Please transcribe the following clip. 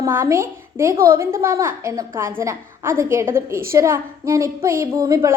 മാമേ, ദേ Govinda mama എന്നും കാഞ്ചന. അത് കേട്ടതും ഈശ്വര, ഞാൻ ഇപ്പം ഈ ഭൂമി.